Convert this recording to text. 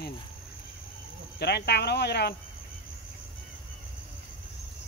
ច្រើនតាមនោះច្រើន។